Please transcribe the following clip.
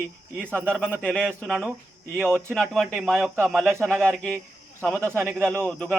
ఈ సందర్భంగా తెలియజేస్తున్నాను. ఈ వచ్చినటువంటి మా యొక్క మల్లేశన్న గారికి సమత సైనిక దళ.